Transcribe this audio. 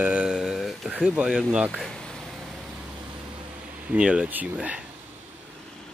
Chyba jednak nie lecimy.